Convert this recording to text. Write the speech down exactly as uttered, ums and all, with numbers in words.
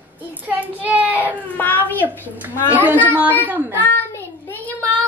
İlk önce mavi yapayım. Mavi. İlk önce maviden mi? Mavi. Benim.